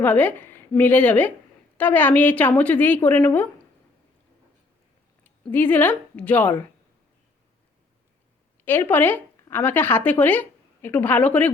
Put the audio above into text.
ভাবে মিলে যাবে। তবে আমি এই চামচ দিয়েই করে নেব। দিয়ে দিলাম জল। এরপরে আমাকে হাতে করে একটু ভালো করে।